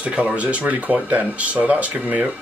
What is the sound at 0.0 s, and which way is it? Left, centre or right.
Speech, right.